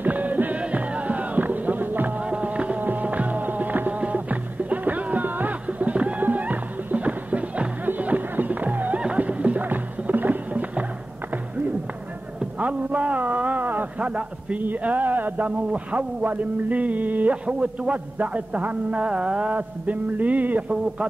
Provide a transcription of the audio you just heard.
الله خلق في آدم وحول مليح، وتوزعت هالناس بمليح.